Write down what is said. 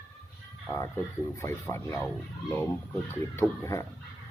ก็คือไฟฝันเราล้มก็คือทุกข์นะฮะ